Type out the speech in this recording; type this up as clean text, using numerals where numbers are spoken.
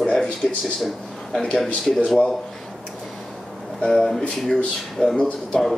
The heavy skid system, and it can be skid as well. If you use multiple.